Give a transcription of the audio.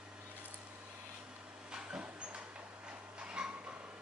(no speech)